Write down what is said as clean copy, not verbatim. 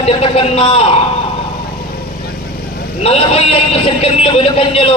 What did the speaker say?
జత కన్నా 45 సెకండ్లు వెనుకంజలో.